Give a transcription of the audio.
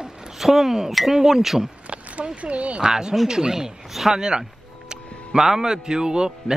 송곤충. 성충이. 아, 송충이. 산이란 마음을 비우고.